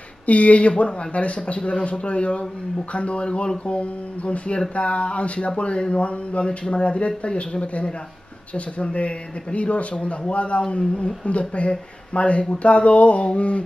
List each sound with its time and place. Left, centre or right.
0.3 s a man's voice: left